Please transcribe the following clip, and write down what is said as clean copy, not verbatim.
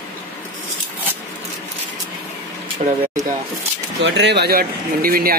थोडा वेळ का वाट रे बाजू वाट मुंडी बिंडी.